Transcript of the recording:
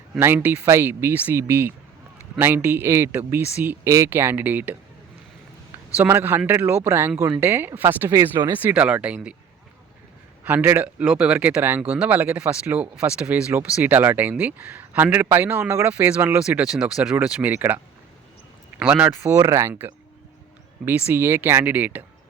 95 BCB, 98 BCA candidate. So మనకు 100 లోపు rank ఉంటే ఫస్ట్ ఫేజ్లోనే సీట్ అలాట్ అయింది. 100 లోపు ఎవరికైతే ర్యాంక్ ఉందో వాళ్ళకైతే ఫస్ట్ ఫేజ్ లోపు సీట్ అలాట్ అయింది. 100 పైన ఉన్నా కూడా ఫేజ్ 1లో సీట్ వచ్చింది. ఒకసారి చూడొచ్చు మీరు ఇక్కడ, 104 rank BCA candidate.